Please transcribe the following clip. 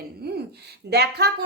দেখা।